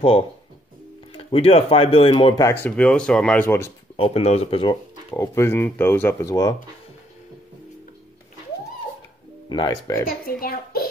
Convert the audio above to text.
Pull. We do have 5 billion more packs to go, so I might as well just open those up as well. Open those up as well. Nice, babe. Upside down.